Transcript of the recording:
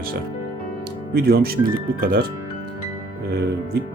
Videom şimdilik bu kadar.